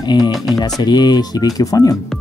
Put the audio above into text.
En la serie Hibike Euphonium.